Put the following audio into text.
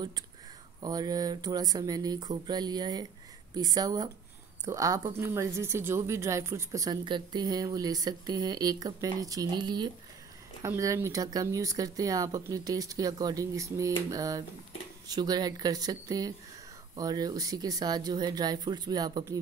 और थोड़ा सा मैंने खोपरा लिया है पिसा हुआ। तो आप अपनी मर्ज़ी से जो भी ड्राई फ्रूट्स पसंद करते हैं वो ले सकते हैं। 1 कप मैंने चीनी ली है, हम ज़रा मीठा कम यूज़ करते हैं, आप अपने टेस्ट के अकॉर्डिंग इसमें शुगर ऐड कर सकते हैं। और उसी के साथ जो है ड्राई फ्रूट्स भी आप अपनी।